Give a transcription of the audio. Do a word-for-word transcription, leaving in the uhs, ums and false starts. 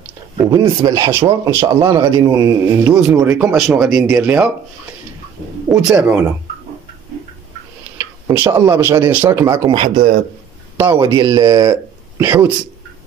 وبالنسبة للحشوه ان شاء الله أنا غادي ندوز نوريكم اشنو غادي ندير ليها وتابعونا ان شاء الله. باش غادي نشارك معكم واحد الطاوه ديال الحوت.